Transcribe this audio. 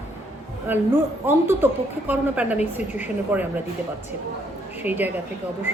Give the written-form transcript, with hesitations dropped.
অন্তত পক্ষে corona pandemic সিচুয়েশনের পরে আমরা দিতে পারছি না। সেই জায়গা থেকে অবশ্যই।